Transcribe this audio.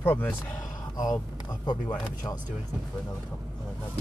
Problem is, I probably won't have a chance to do anything for another couple.